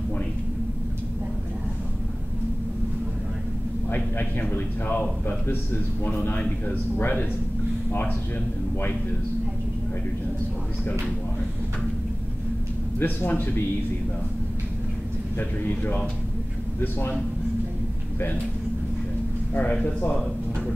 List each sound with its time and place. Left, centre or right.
4.5 s a man's voice: left
13.0 s a man's voice: left
15.7 s a man's voice: left
19.5 s a man's voice: left